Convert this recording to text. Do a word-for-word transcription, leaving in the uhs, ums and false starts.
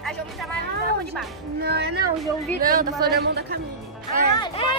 A João Vitor mora na rua de baixo. Não, é não, o João Vitor. Não, tá falando irmão da Camila. Ah, é.